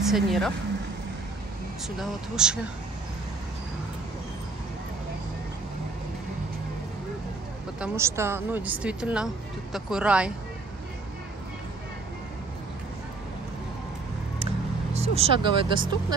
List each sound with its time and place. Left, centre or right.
0.0 s speech: centre
2.0 s speech: centre
7.8 s speech: centre
15.0 s speech: centre